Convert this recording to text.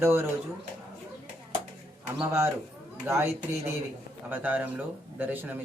రెండవ రోజు అమ్మవారు గాయత్రీదేవి అవతారంలో దర్శనమి.